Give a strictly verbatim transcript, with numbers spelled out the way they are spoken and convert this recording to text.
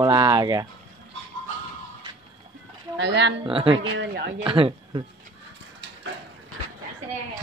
La kìa. Tự anh, ai kêu anh gọi chứ.